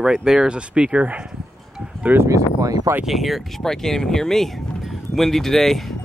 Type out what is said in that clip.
Right there is a speaker. There is music playing. You probably can't hear it because you probably can't even hear me. Windy today.